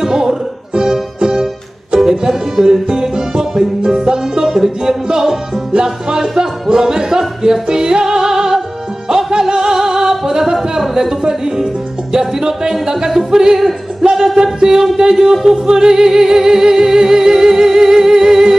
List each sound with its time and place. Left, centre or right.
0.0 s music: centre
5.7 s music: right
6.1 s music: centre
8.2 s music: centre
14.1 s music: centre